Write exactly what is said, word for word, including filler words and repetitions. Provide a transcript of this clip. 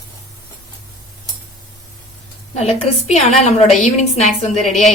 நல்ல கிறிஸ்பியான நம்மளோட ஈவினிங் ஸ்நாக்ஸ் வந்து ரெடி.